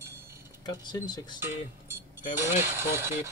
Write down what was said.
Cutscene 60, average 40.